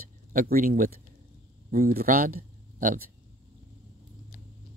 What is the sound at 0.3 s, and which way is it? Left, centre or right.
Speech, right.